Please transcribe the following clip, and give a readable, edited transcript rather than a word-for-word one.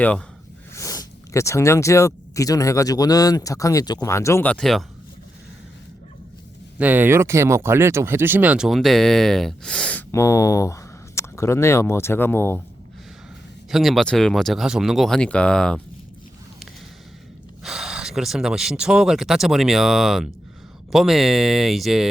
그 청양 지역 기준 해가지고는 작황이 조금 안 좋은 것 같아요. 네, 요렇게 뭐 관리를 좀 해주시면 좋은데 뭐 그렇네요. 뭐 제가 뭐 형님 밭을 뭐 제가 할 수 없는 거 하니까 그렇습니다. 뭐 신초가 이렇게 다쳐버리면 봄에 이제.